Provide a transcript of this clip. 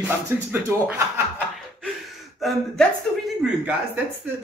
Bumped into the door. That's the reading room, guys. That's the